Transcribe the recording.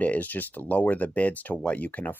Is just lower the bids to what you can afford.